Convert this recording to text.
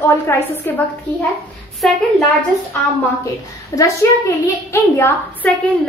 Oil crisis के वक्त की है। Second largest arm market, Russia के लिए इंडिया सेकेंड।